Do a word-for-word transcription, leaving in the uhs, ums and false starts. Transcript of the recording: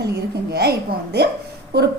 இருக்குங்க. இப்போ வந்து ஒரு.